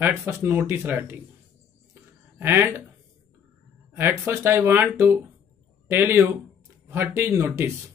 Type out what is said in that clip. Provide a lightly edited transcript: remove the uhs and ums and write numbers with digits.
At first notice writing, and at first I want to tell you what is notice.